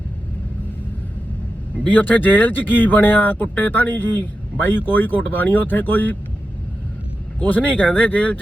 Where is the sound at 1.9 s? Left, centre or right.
Left.